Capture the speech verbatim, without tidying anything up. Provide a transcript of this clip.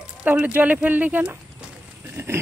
তাহলে জলে ফেললি কেন?